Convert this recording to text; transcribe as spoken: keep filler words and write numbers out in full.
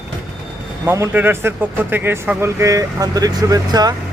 মামুন ট্রেডার্সের পক্ষ থেকে সকলকে আন্তরিক শুভেচ্ছা।